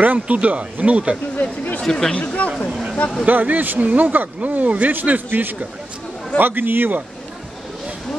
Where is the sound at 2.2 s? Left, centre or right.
Left.